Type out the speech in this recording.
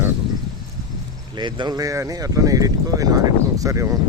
నాకు లేద్దాంలే అని అట్లనే 7ంటికో 6ంటికో ఒకసారి ఏమో.